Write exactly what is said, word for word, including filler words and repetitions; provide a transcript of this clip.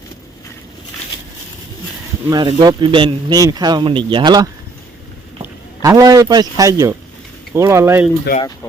મારે ગોપીબેન નીણ ખાવા માંડી ગયા. હાલો હાલો, એ પછી ખાઈ ગયો, પૂળો લઈ લીધો આખો.